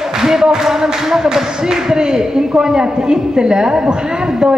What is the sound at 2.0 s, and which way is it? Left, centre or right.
A man's voice, right.